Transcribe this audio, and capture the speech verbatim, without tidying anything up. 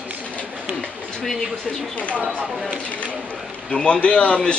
Est-ce que les négociations sont en cours? Demandez à monsieur.